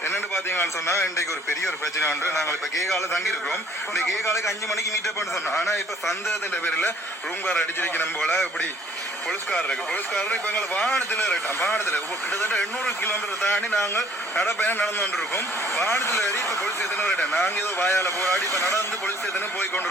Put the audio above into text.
என்னென்னு பார்த்தீங்கன்னு சொன்னா, இன்றைக்கு ஒரு பெரிய ஒரு பிரச்சனை ஒன்று. நாங்கள் இப்போ கேகால தங்கியிருக்கிறோம். இந்த கேகாலுக்கு 5 மணிக்கு மீட்டப் பண்ண சொன்னோம். ஆனால் இப்போ சந்தேகத்தின் பேரில் ரூம்காரர் அடிச்சிருக்கணும் போல. இப்படி போலீஸ்காரர் இருக்கு. போலீஸ்காரர் இப்போ எங்களை வாகனத்தில் இருக்கோம். வாகனத்தில் கிட்டத்தட்ட 800 கிலோமீட்டர் தாண்டி நாங்கள் நடப்பயணம் நடந்து கொண்டிருக்கோம். வாகனத்தில் ஏறி இப்போ போலீஸ் ஸ்டேஷன் வரட்டேன். நாங்கள் ஏதோ வாயால் போராடி இப்போ நடந்து போலீஸ் ஸ்டேஷனுக்கு போய் கொண்டு.